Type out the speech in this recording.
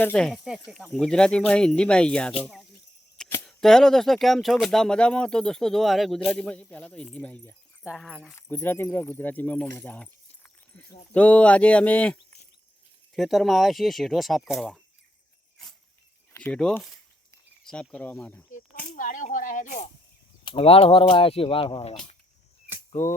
કરતે हैं. ગુજરાતીમાં હિન્દીમાં આવી ગયા. તો હેલો દોસ્તો, કેમ છો બધા? મજામાં? તો દોસ્તો, જો અરે ગુજરાતીમાં છે, પહેલાં તો હિન્દીમાં આવી ગયા. ગુજરાતીમાં રહો, ગુજરાતીમાં મજા આવે. તો આજે અમે ખેતરમાં આવ્યા છીએ શેઢો સાફ કરવા, શેઢો સાફ કરવા માટે. વાળ હોરવા આવ્યા છીએ, વાળ હોરવા. તો.